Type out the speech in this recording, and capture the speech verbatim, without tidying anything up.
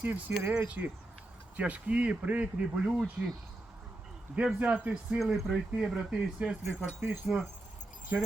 Ці всі речі тяжкі, прикрі, болючі, де взяти сили пройти, брати і сестри, фактично через